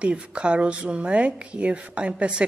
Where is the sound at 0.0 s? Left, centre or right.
Right.